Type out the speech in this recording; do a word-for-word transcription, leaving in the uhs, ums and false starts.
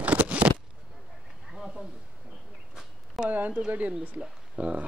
हांवें तूं गाडयेन बसला.